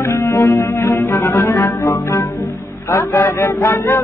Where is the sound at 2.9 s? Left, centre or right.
Left.